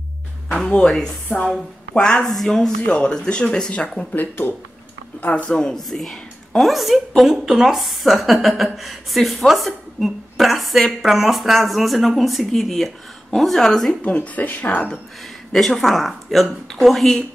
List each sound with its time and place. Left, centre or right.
0.7 s a woman's voice: centre
4.1 s speech: left
5.2 s a woman's voice: left
5.8 s a woman's voice: centre
14.0 s speech: left
15.5 s a woman's voice: centre